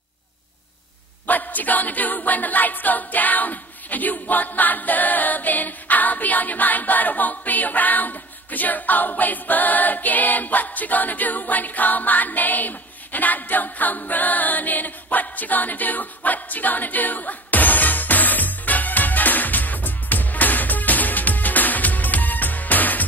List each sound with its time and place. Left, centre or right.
1.2 s a capella: left